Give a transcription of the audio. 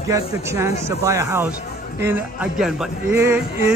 Get the chance to buy a house in again, but here